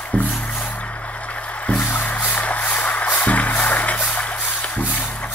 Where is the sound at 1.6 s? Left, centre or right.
Left.